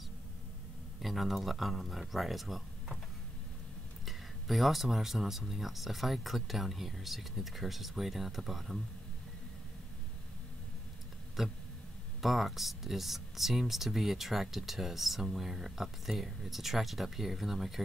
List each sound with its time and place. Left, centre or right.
1.0 s speech: centre
4.0 s speech: centre
11.4 s speech: centre